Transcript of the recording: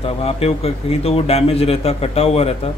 वहाँ पे वो कहीं तो वो डैमेज रहता, कटा हुआ रहता।